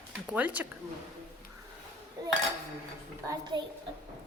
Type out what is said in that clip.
Укольчик?